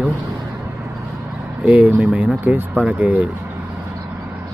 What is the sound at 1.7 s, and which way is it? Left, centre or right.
Speech, right.